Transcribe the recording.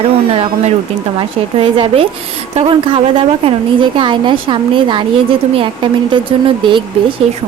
আরও অন্য রকমের রুটিন তোমার সেট হয়ে যাবে। তখন খাওয়া দাওয়া কেন, নিজেকে আয়নার সামনে দাঁড়িয়ে যে তুমি একটা মিনিটের জন্য দেখবে সেই।